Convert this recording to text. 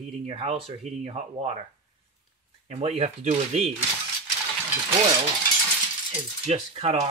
Heating your house or heating your hot water. And what you have to do with these, the coils, is just cut off.